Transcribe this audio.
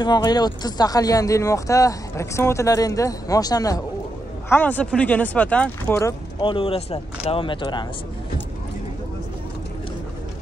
Telefon qilinglar, 30 taqalgan deyilmoqda. Bir qism o'tilar endi. Mashinani hammasi puliga nisbatan ko'rib olaverasizlar. Davom etaveramiz.